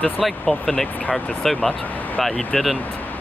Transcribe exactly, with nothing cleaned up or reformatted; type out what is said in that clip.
Disliked Botvinnik's character so much that he didn't.